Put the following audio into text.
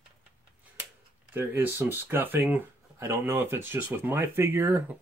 There is some scuffing. I don't know if it's just with my figure.